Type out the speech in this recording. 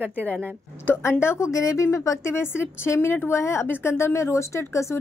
करते रहना है। तो अंडा को ग्रेवी में पकते हुए सिर्फ 6 मिनट हुआ है। अब इसके अंदर मैं रोस्टेड कसूरी